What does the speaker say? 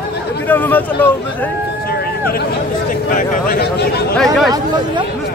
እንግዶም ይመፁ ኣለዉ ብዝሒ። Sir, you gotta keep the stick back. Hey guys.